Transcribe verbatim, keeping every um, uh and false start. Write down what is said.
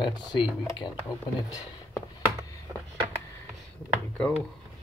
Let's see, we can open it. So there you go.